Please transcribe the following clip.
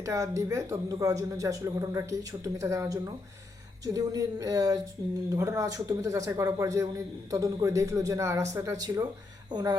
এটা দিবে তদন্ত করার জন্য যে আসলে ঘটনাটা কী, সত্য মিথ্যা জানার জন্য। যদি উনি ঘটনা সত্য মিথ্যা যাচাই করার পর যে উনি তদন্ত করে দেখলো যে না, রাস্তাটা ছিল ওনারা।